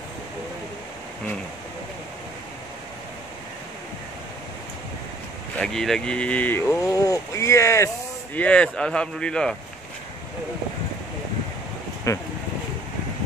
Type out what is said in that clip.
Lagi, lagi. Oh, yes. Yes, alhamdulillah.